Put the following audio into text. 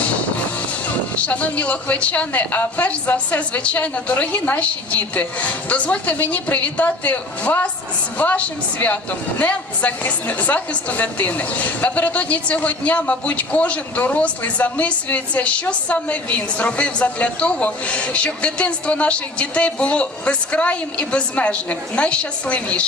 Шановні лохвичани, а перш за все, звичайно, дорогі наші діти, дозвольте мені привітати вас з вашим святом, Днем захисту дитини. Напередодні цього дня, мабуть, кожен дорослий замислюється, що саме він зробив задля того, щоб дитинство наших дітей було безкраїм і безмежним, найщасливішим.